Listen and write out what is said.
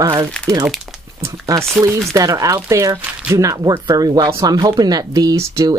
sleeves that are out there do not work very well. So I'm hoping that these do.